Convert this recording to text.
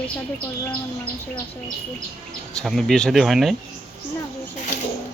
বিয়ে শাদী করবো এমন মানুষের আশা আছি। আচ্ছা, আপনার বিয়ে শাদী হয় নাই? না, বিয়ে শাদী হয়নি।